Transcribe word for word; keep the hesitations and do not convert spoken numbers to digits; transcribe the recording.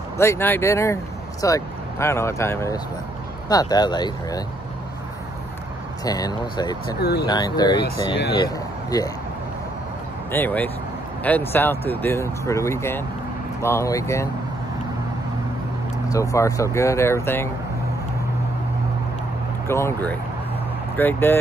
Late night dinner. It's like, I don't know what time it is, but not that late, really. ten, we'll say ten, nine thirty, ten, yeah. Yeah, yeah. Anyways, heading south to the dunes for the weekend. Long weekend. So far, so good. Everything going great. Great day.